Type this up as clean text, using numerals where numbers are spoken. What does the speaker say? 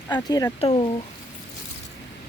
Adhiratho.